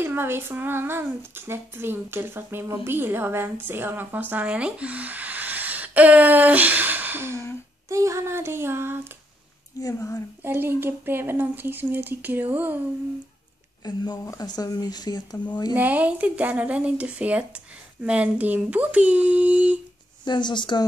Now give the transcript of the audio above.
Filmar vi från någon annan knäpp vinkel för att min mobil har vänt sig av någon konstig anledning. Det är Johanna, det är jag. Jag är varm. Jag ligger bredvid någonting som jag tycker om. Alltså min feta mage. Nej, inte den och den är inte fet. Men din booby. Den som ska.